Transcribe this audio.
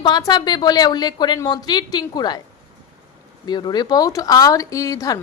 বাঁচাবে বলে উল্লেখ করেন মন্ত্রী টিঙ্কু রায়। ব্যুরো রিপোর্ট, আর ই ধর্ম।